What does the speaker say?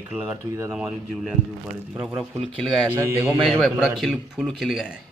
लगा चुकी दादा मारी जीव लेन जीव पड़ी। पूरा पूरा फूल खिल गया सर। देखो महेश भाई, पूरा फूल खिल गया है।